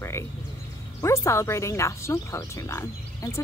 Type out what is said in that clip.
We're celebrating National Poetry Month, and